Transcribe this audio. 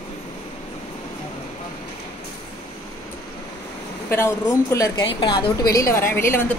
இப்போ நான் ஒரு ரூம்குள்ளே இருக்கேன். இப்போ நான் அதை விட்டு வெளியில் வரேன். வெளியில் வந்து.